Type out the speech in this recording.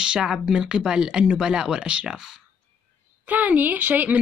الشعب من قبل النبلاء والأشراف. ثاني شيء من.